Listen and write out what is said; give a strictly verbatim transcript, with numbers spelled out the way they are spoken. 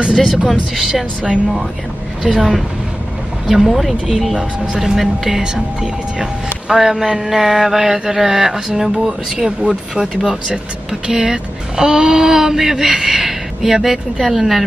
Alltså det är så konstig känsla i magen. Det är som, jag mår inte illa och så, så det, men det är samtidigt ja. Ja, ja men vad heter det? Alltså nu bo, ska jag borde få tillbaka ett paket. Åh, men jag vet, jag vet inte heller när.